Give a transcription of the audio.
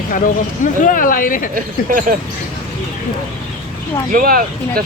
คาโดก็เพื่ออะไรเนี่ย นึกว่าจะ